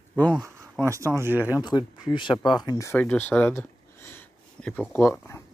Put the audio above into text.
Bon, pour l'instant, j'ai rien trouvé de plus à part une feuille de salade. Et pourquoi?